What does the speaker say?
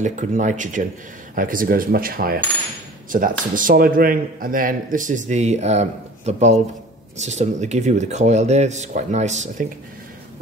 Liquid nitrogen, because it goes much higher. So that's the solid ring, and then this is the bulb system that they give you with the coil there. This is quite nice, I think.